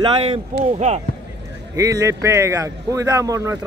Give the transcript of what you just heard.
La empuja y le pega. Cuidamos nuestra.